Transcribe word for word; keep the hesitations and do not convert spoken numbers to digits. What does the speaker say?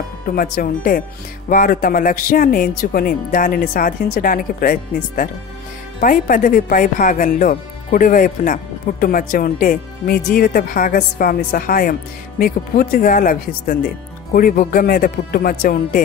పుట్టుమచ్చ ఉంటే వారు తమ లక్ష్యాన్ని ఎంచుకొని దానిని సాధించడానికి ప్రయత్నిస్తారు. పై పదవి పై భాగంలో కుడివైపున పుట్టుమచ్చ ఉంటే మీ జీవిత భాగస్వామి సహాయం మీకు పూర్తిగా లభిస్తుంది. కుడి బుగ్గ మీద పుట్టుమచ్చ ఉంటే.